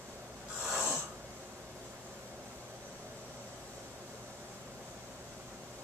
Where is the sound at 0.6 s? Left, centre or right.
Centre.